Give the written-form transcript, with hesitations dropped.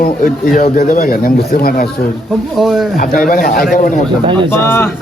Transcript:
দিয়ে দেবে কেন? মুসলিম খান আসুন। আপনার এবারে আইকার মানে।